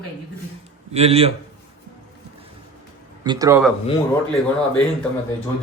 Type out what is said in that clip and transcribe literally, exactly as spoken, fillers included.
એ લ્યો મિત્રો, હવે હું રોટલી ગણવા બેહીને તમે તે જોજો.